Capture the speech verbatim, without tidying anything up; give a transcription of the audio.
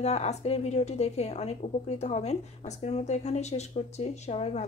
আজকের এই ভিডিওটি দেখে অনেক উপকৃত হবেন। আজকের মতো এখানেই শেষ করছি। সবাই ভালো।